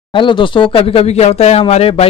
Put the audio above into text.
Hello दोस्तों, कभी कभी क्या होता है हमारे बाइक।